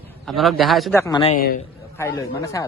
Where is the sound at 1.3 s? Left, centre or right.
Left.